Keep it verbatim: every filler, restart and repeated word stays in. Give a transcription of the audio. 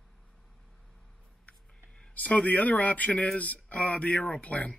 So the other option is uh, the Aeroplan.